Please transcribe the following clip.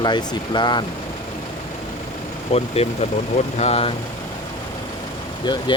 ลัย10 ล้าน คนเต็มถนนหนทาง เยอะแยะ